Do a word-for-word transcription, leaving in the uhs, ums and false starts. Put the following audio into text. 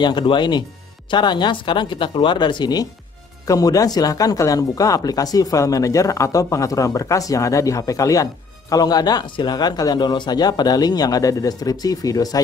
Yang kedua ini. Caranya sekarang kita keluar dari sini. Kemudian silahkan kalian buka aplikasi File Manager atau pengaturan berkas yang ada di H P kalian. Kalau nggak ada, silahkan kalian download saja pada link yang ada di deskripsi video saya.